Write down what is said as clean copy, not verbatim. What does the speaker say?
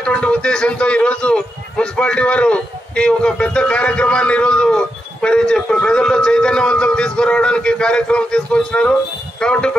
ఉద్దేశంతో ఈరోజు మున్సిపాలిటీ వారు ఈ ఒక పెద్ద కార్యక్రమాన్ని ఈరోజు మరి ప్రజల్లో చైతన్యవంతం తీసుకురావడానికి కార్యక్రమం తీసుకొచ్చినారు. కాబట్టి.